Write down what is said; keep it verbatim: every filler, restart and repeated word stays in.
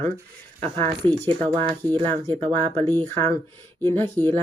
งอภาสิเชตวาคีลังเชตวาปลีคัง อินทขีล